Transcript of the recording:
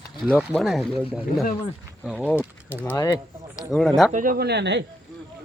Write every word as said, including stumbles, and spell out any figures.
Block બને જોરદાર. ઓ. મારે હમણાં નાખ. તો જો બન્યા નહીં.